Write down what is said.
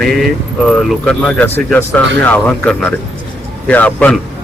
आणि लोकांना जास्तीत जास्त आम्ही आवाहन करणार आहे की आपण.